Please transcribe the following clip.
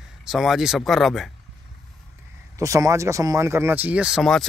समाज ही सबका रब है। तो समाज का सम्मान करना चाहिए, समाज।